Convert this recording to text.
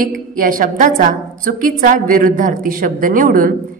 या शब्दाचा चुकीचा विरुद्धार्थी शब्द निवडून.